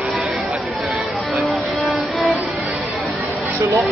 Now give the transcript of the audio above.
So a lot.